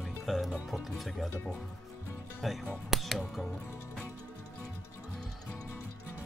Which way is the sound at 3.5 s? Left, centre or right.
Left.